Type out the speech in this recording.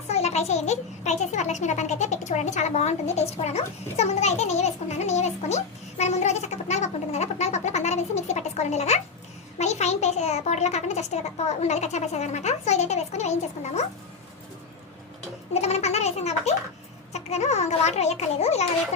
So ఇలా try చేయండి. Try చేసి వరలక్ష్మి వ్రతానికి అయితే పెట్టి చూడండి, చాలా బాగుంటుంది టేస్ట్ కూడాను. సో ముందుగా అయితే నెయ్యి వేసుకున్నాను. నెయ్యి వేసుకొని మనం ముందు రోజు చక్క పుట్నాల పప్పు ఉంటుంది కదా, పుట్నాల పప్పులో పందార వేసి మిక్సీ పట్టేసుకోవాలండి. ఇలాగా మరి ఫైన్ పేస్ట్ పౌడర్లో కాకుండా జస్ట్ ఉండాలి కచ్చాపచ్చాగా అనమాట. సో ఇదైతే వేసుకొని వేయించేసుకుందాము. ఇందులో మనం పందార వేసాం కాబట్టి చక్కగాను ఇంకా వాటర్ వేయక్కర్లేదు. ఇలా.